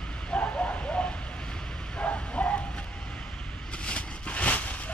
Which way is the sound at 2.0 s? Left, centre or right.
Left.